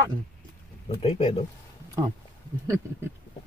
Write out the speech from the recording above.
Rotten. Don't taste bad though. Oh.